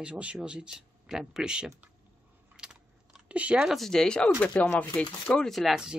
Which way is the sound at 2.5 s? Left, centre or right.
Centre.